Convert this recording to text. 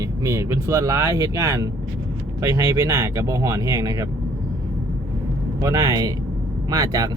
เมฆเป็นส่วนหลายเฮ็ดงาน ไปให้ไปหน้ากับบ่ฮ้อนแห้งนะครับ เพราะนาย มาจาก